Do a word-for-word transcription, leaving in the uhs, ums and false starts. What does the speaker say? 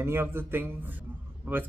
Many of the things which